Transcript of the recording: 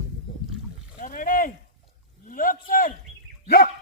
Sir, ready? Look sir.